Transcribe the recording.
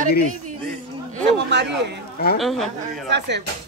C'est mon mari, hein. Ça, c'est.